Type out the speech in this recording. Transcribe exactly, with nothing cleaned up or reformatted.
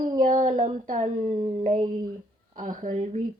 ஞானம் தன்னை அகழ்வி.